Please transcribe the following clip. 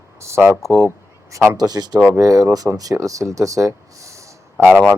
Sir খুব শান্তশিষ্টভাবে রসুন ছিলতেছে। আর আমার।